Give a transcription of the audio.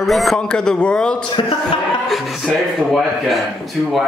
We conquer the world. Save the white gang. Two white.